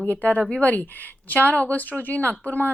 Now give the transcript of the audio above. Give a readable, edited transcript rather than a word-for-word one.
येत्या रविवारी 4 ऑगस्ट रोजी नागपूर.